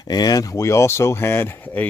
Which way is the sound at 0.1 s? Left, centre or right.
Left.